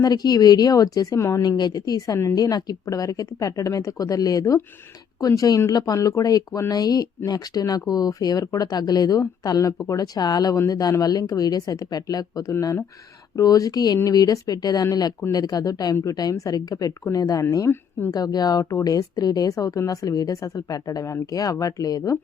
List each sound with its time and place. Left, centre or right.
0.0 s speech: left
1.4 s speech: left
12.5 s speech: left
13.3 s speech: left
17.7 s speech: left
18.1 s speech: left